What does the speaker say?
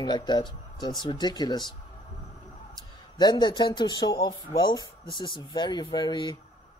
Like that. That's ridiculous. Then they tend to show off wealth. This is very, very